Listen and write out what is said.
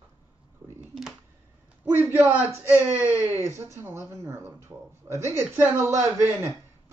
Cody Eakin. We've got a, is that 10-11 or 11-12? I think a 10-11.